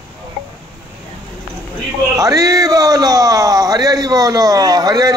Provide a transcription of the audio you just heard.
Hari ବୋଲ, ହରି ହରି ବୋଲ, ହରି ହରି।